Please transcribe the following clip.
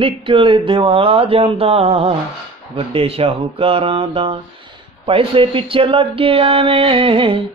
نکل دیوالا جاندا وڈے شاہوکاراں دا، پیسے پچھے لگ ایویں۔